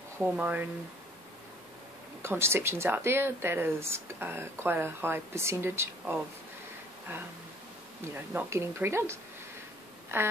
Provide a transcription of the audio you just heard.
Hormone contraceptions out there, that is quite a high percentage of not getting pregnant.